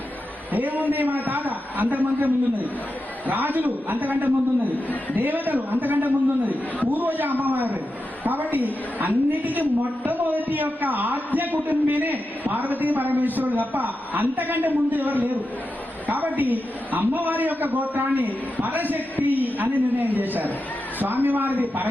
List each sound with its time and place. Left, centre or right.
0.5 s a man's voice: right